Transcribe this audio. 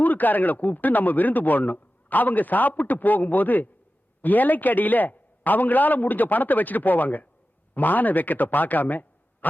ஊருக்காரங்களை கூப்பிட்டு நம்ம விருந்து போடணும். அவங்க சாப்பிட்டு போகும்போது இலைக்கடியில அவங்களால முடிஞ்ச பணத்தை வச்சுட்டு போவாங்க. மான வெக்கத்தை பார்க்காம.